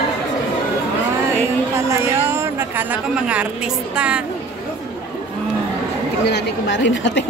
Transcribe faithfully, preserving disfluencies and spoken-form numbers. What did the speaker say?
Ay, yun pala yun. Akala ko mga artista. Mm. Tignan natin kung natin.